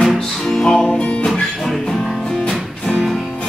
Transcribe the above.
On the plain.